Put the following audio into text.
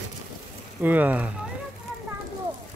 우와.